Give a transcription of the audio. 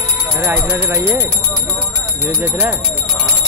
ଆରେ ଆଇଥିଲା ରେ ଭାଇ, ଧୀରେ ଯାଇଥିଲା।